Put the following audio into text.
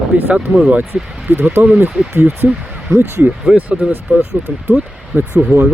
50-му році підготовлених упівців вночі висадили з парашутом тут, на цю гору.